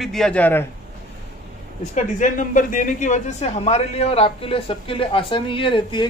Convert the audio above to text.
भी दिया जा रहा है। इसका डिजाइन नंबर देने की वजह से हमारे लिए और आपके लिए सबके लिए आसानी ये रहती है।